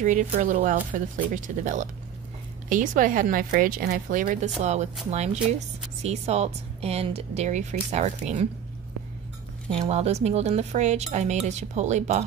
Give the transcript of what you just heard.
For a little while for the flavors to develop. I used what I had in my fridge and I flavored the slaw with lime juice, sea salt, and dairy-free sour cream. And while those mingled in the fridge, I made a chipotle Baja.